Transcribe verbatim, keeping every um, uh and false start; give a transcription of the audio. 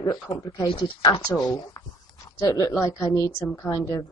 Look complicated at all. Don't look like I need some kind of